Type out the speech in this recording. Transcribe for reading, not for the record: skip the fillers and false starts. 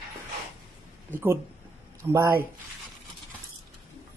Likod ng bahay.